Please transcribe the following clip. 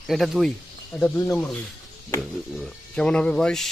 এটা দুই। এটা 2 নম্বর ভাই। কেমন হবে বয়স?